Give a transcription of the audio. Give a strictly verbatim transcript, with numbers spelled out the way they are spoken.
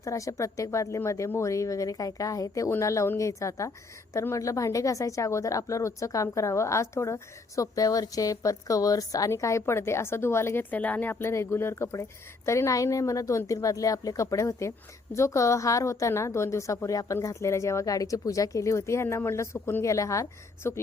तर अशा प्रत्येक बादलीमध्ये मोहरी वगैरे काय काय आहे ते उन्हा लावून घ्यायचं आता. तर म्हटलं भांडे घासायच्या अगोदर आपलं रोजचं काम करावं. आज थोडं सोप्यावरचे परत कवर्स आणि काही पडदे असं धुवायला घेतलेलं आणि आपले रेग्युलर कपडे तरी नाही नाही म्हणत दोन तीन बादले आपले कपडे होते. जो क हार होता ना दोन दिवसापूर्वी आपण घातलेला, जेव्हा गाडीची पूजा केली होती, ह्यांना म्हटलं सुकून गेला हार, सुकले.